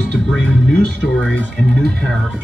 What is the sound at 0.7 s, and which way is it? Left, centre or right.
Speech, left.